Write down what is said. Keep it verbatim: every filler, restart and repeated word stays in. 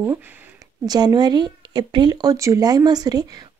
ଜାନୁଆରୀ, April ଓ ଜୁଲାଇ ମାସରେ।